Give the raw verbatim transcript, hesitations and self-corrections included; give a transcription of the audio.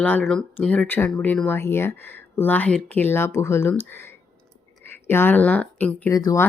அருளாளனும் நிகரற்ற அன்புடையனுமாகிய அல்லாஹ்விற்கு எல்லா புகழும். யாரெல்லாம் என்கிட்ட துவா.